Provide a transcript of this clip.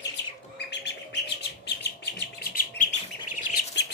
(no speech)